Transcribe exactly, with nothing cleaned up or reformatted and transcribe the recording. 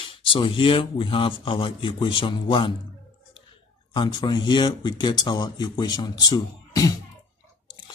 So here we have our equation one, and from here we get our equation two.